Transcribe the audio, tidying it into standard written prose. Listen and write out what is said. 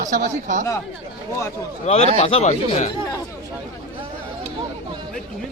পাশাপাশি খা। তাদের পাশাপাশি, হ্যাঁ।